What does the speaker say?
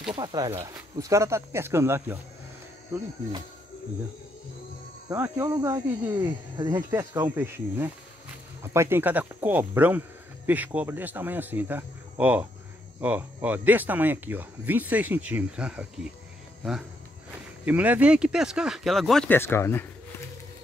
Ficou pra trás lá. Os caras tá pescando lá aqui, ó. Tudo limpinho, entendeu? Então aqui é o lugar aqui de a gente pescar um peixinho, né? Rapaz, tem cada cobrão, peixe cobra desse tamanho assim, tá? Ó, ó, ó, desse tamanho aqui, ó. 26 centímetros, tá? Aqui, tá? E mulher vem aqui pescar, que ela gosta de pescar, né?